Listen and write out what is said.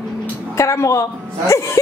Karamɔgɔ.